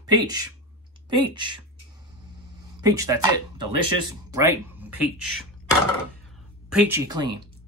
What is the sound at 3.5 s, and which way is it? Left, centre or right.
Speech, right.